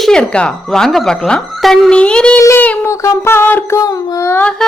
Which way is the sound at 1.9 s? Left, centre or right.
Centre.